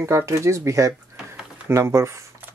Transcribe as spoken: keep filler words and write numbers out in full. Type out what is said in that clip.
Cartridges, we have number.